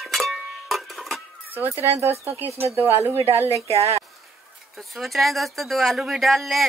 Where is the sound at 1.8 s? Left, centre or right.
Right.